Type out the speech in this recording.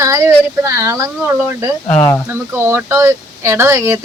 നാല് പേര് ഇപ്പൊ ആളങ്ങുള്ളോണ്ട് നമുക്ക് ഓട്ടോ ഇട.